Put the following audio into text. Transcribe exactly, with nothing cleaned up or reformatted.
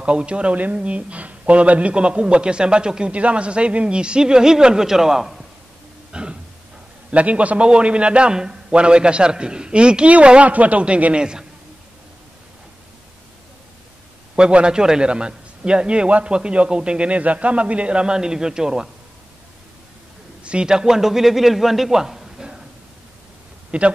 Wakauchora ule mji kwa mabadiliko makubwa kiasi ambacho ukiutizama sasa hivi mji sivyo hivyo walivyochora wao, lakini kwa sababu wao ni binadamu wanaweka sharti, ikiwa watu watautengeneza. Kwa hivyo wanachora ile ramani. Je, watu wakija wakautengeneza kama vile ramani ilivyochorwa, si itakuwa ndo vile vile ilivyoandikwa? Itakuwa.